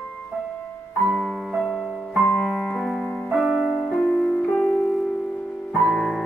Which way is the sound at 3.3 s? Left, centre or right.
Centre.